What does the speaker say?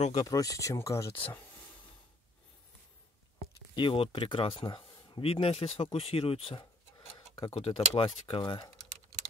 Намного проще, чем кажется. И вот прекрасно видно, если сфокусируется, как вот эта пластиковая.